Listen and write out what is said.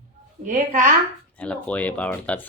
घे खा. याला पोहे आवडतात.